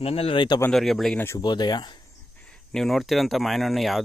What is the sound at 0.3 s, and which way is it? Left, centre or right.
Speech, left.